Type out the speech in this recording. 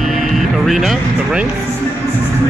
Arena, the rink.